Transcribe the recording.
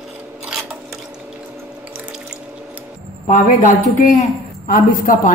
पावे गल चुके हैं। अब इसका पानी।